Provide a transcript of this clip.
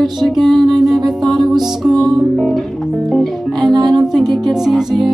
Again, I never thought it was school, and I don't think it gets easier.